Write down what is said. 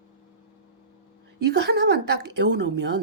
이거 하나만 딱 외워놓으면.